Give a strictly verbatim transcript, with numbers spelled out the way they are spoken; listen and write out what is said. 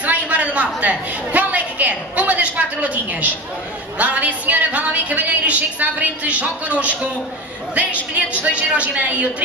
Vai embora de volta. Qual é que quer? Uma das quatro latinhas. Vá lá ver, senhora, vá lá ver, cavalheiro, chegue-se à frente, jogue connosco. dez bilhetes, dois euros e meio.